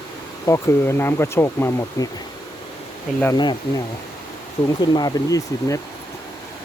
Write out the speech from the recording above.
ก็คือน้ำก็โชกมาหมดเนี่ย เป็นระนาบแนว สูงขึ้นมาเป็น 20 เมตร